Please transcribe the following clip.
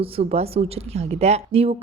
ಶುಭ ಸೂಚನೆಯಾಗಿದೆ. ನೀವು.